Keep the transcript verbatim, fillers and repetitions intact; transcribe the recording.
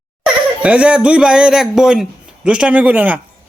এই যে দুই ভাইয়ের এক বোন, দুষ্টামি করো না।